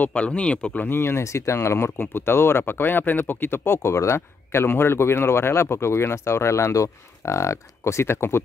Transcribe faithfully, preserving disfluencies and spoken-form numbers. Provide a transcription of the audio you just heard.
Para los niños, porque los niños necesitan a lo mejor computadora, para que vayan aprendiendo poquito a poco, ¿verdad? Que a lo mejor el gobierno lo va a regalar, porque el gobierno ha estado regalando uh, cositas computadoras.